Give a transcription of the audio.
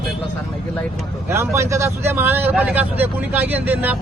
सांगणार की लाईट महत्वाचं. ग्रामपंचायत असू द्या, महानगरपालिका असू द्या, कोणी काय घेणं देणं नाही.